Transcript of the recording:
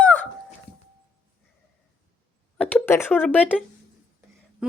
А тепер що робити?